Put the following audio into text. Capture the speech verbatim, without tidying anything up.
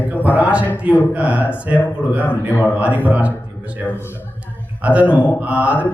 యొక్క పరాశక్తి యొక్క సేవకుడుగా ఉండేవాడు, ఆది పరాశక్తి యొక్క సేవకుడుగా. అతను ఆ ఆది.